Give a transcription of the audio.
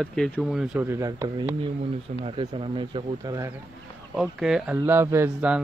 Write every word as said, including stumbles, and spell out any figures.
کې چې مونږ سو ډاکټر رحیم یې مونږ سو، هغې سره مې چې خو ته راغی. اوکې، الله حافظ، ځان.